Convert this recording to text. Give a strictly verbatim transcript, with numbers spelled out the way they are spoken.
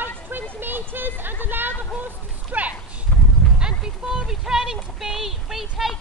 Twenty metres and allow the horse to stretch. And before returning to B, retake.